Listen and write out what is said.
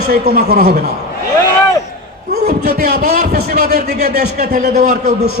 সেই ক্ষমা করা হবে না। যদি আবার ফেসিবাদের দিকে দেশকে ঠেলে দেওয়ার কেউ দুঃসাহস।